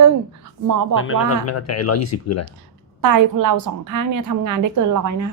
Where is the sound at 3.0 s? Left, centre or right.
Right.